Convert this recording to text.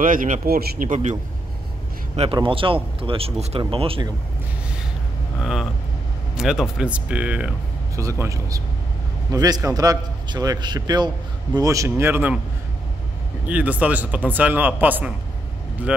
Представляете, меня повар чуть не побил. Но я промолчал, тогда еще был вторым помощником. На этом, в принципе, все закончилось. Но весь контракт человек шипел, был очень нервным и достаточно потенциально опасным для